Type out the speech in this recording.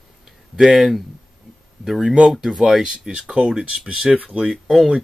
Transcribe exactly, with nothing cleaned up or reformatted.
Then the remote device is coded specifically only.